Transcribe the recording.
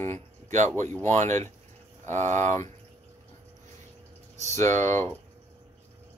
Got what you wanted. So.